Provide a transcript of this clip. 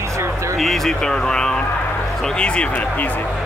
Easy third round. So easy event, easy.